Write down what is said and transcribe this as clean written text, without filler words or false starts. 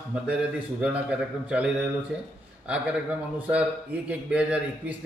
મતદાર યાદી સુધારણા કાર્યક્રમ ચાલી રહેલો છે. આ કાર્યક્રમ અનુસાર 1/1/2021.